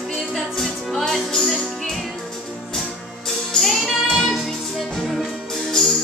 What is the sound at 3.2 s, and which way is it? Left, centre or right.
Music, centre.